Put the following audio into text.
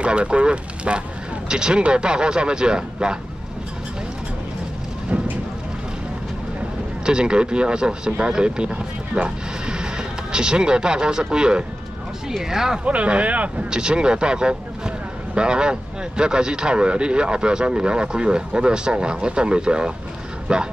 够的几位？来，1500块上面一个，来。这先给边阿嫂，先帮我给边，来，1500块是几个？四个啊，我两个啊。 1500块，来阿凤，遐开始透落啊！你遐后壁有啥物件我开落，我欲送啊，我挡袂牢啊，来。